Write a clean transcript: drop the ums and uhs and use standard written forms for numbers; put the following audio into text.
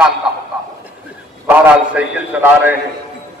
होता। बहरहाल साइकिल चला रहे हैं।